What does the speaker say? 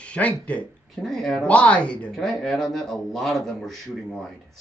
Shanked it. Can I add on? Wide. Can I add on that? A lot of them were shooting wide.